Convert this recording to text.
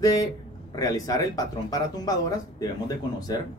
De realizar el patrón para tumbadoras debemos de conocer